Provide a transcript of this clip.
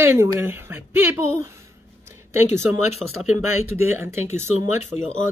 Anyway, my people, thank you so much for stopping by today, and thank you so much for your